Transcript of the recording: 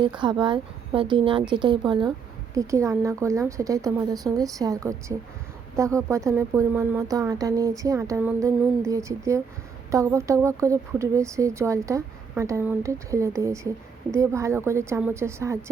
খাবার বা ডিনার যেটাই বলো, কী কী রান্না করলাম সেটাই তোমাদের সঙ্গে শেয়ার করছি। দেখো, প্রথমে পরিমাণ মতো আটা নিয়েছি, আটার মধ্যে নুন দিয়েছি, দিয়ে টকবক টকবক করে ফুটবে সেই জলটা আটার মধ্যে ঢেলে দিয়েছি, দিয়ে ভালো করে চামচের সাহায্যে।